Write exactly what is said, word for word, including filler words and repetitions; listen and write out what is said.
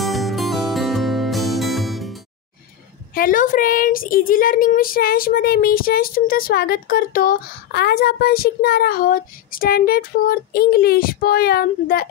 Hello friends, Easy Learning with श्रेयांशमध्ये मी श्रेयांश तुमचं स्वागत करतो. आज आपण शिकणार आहोत Standard Fourth English poem The.